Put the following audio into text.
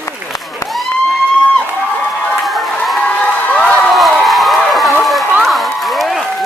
Those are fast.